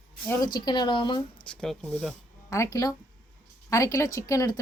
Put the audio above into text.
எவ்வளோ chicken எவ்வளோவாமா? Chicken கம்மி தான். அரை கிலோ, அரை கிலோ சிக்கன் எடுத்து.